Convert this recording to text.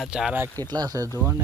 ચારા કેટલા છે જુઓ ને.